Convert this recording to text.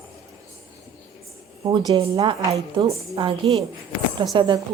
ಪೂಜೆ ಎಲ್ಲ ಆಯಿತು. ಹಾಗೆ ಪ್ರಸಾದಕ್ಕೂ.